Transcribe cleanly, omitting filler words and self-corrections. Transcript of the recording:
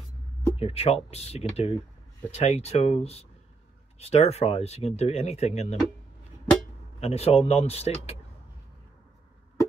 Your chops, you can do potatoes, stir fries, you can do anything in them. And it's all non-stick.